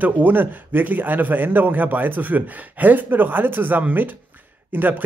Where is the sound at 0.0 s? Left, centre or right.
Right.